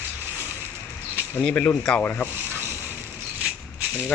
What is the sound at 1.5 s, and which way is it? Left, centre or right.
Speech, left.